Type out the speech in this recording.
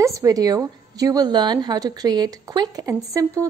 This video, you will learn how to create quick and simple